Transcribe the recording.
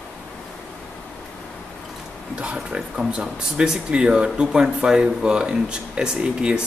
The hard drive comes out. This is basically a 2.5 inch SATA.